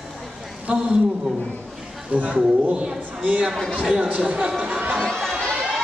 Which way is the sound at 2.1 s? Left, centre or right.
Right.